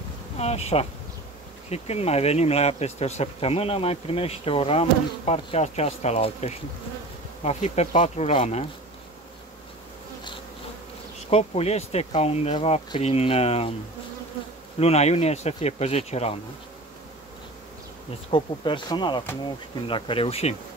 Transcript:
Așa. Și când mai venim la ea peste o săptămână, mai primește o ramă în partea aceasta la altă și va fi pe 4 rame. Scopul este ca undeva prin luna iunie să fie pe 10 rame. E scopul personal, acum nu știm dacă reușim.